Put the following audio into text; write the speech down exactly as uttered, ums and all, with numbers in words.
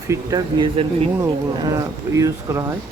ফিডটা ভিএসএন feed use করা হয়।